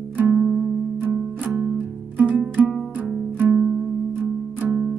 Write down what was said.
(no speech)